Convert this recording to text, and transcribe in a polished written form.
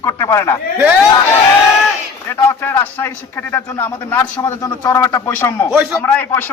করতে পারে না। এটা হচ্ছে রাজশাহীর শিক্ষার্থীদের জন্য, আমাদের নার্স সমাজের জন্য চরম একটা বৈষম্য। আমরা এই বৈষম্য।